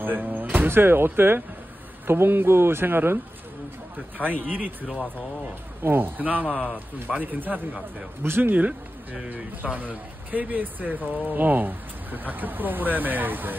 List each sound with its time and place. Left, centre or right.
0.0 s a man's voice: right
4.2 s speech: right
5.8 s a man's voice: right
8.2 s speech: right